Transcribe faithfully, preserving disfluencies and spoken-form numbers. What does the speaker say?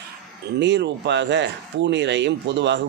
நீர் உப்பாக பூநீரையும் பொதுவாக.